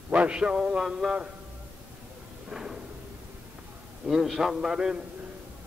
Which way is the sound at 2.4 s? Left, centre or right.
Centre.